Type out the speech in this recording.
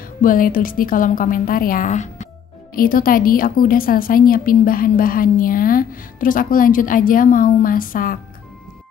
Boleh tulis di kolom komentar ya. Itu tadi aku udah selesai nyiapin bahan-bahannya, terus aku lanjut aja mau masak.